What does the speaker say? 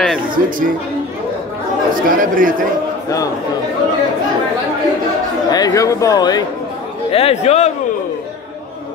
5-5. Os caras é brito, hein? Não. É jogo bom, hein? É jogo!